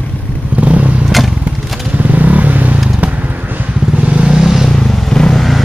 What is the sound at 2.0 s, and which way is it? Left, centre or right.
Vehicle, right.